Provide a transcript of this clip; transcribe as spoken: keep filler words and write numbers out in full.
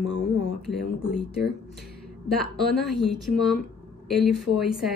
Mão, ó, que ele é um glitter. Da Ana Hickmann, ele foi